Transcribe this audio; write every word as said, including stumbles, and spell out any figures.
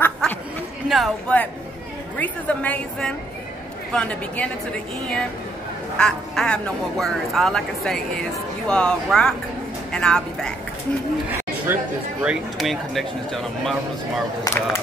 No, but Greece is amazing from the beginning to the end. I, I have no more words. All I can say is you all rock, and I'll be back. Trip is great. Twin Connection has done a marvelous, marvelous job.